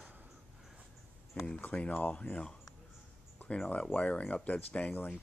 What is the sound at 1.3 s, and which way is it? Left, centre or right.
Speech, left.